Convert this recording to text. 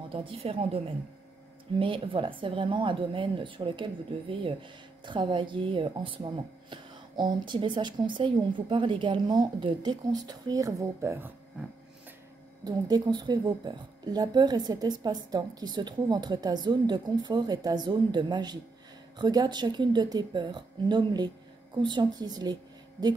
Différents domaines. Mais voilà, c'est vraiment un domaine sur lequel vous devez travailler en ce moment. En petit message conseil où on vous parle également de déconstruire vos peurs. Donc, déconstruire vos peurs. La peur est cet espace-temps qui se trouve entre ta zone de confort et ta zone de magie. Regarde chacune de tes peurs, nomme-les, conscientise-les.